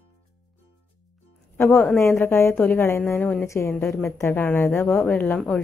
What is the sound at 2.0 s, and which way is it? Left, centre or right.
Speech, left.